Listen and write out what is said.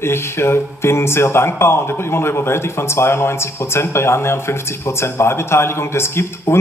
Ich bin sehr dankbar und immer noch überwältigt von 92% bei annähernd 50% Wahlbeteiligung. Das gibt